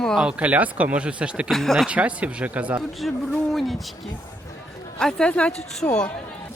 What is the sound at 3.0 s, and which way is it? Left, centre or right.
Speech, centre.